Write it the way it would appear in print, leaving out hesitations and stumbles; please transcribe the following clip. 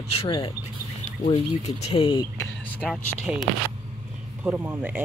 Trick where you could take Scotch tape, put them on the